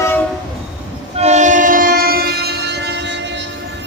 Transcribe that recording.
(no speech)